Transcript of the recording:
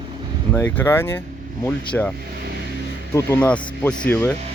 На екрані мульча. Тут у нас посіви.